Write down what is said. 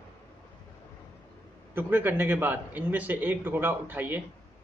टुकड़े करने के बाद इनमें से एक टुकड़ा उठाइए।